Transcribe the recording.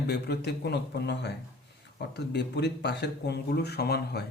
বিপরীত কোণ উৎপন্ন হয়, অর্থাৎ বিপরীত পাশের কোণগুলো সমান হয়।